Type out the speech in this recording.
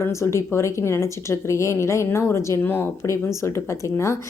சொல்லிட்டு இப்போ வரைக்கும் நீ நினச்சிட்டு இருக்கிறியே, நீலாம் என்ன ஒரு ஜென்மம் அப்படி இப்படின்னு சொல்லிட்டு பார்த்தீங்கன்னா.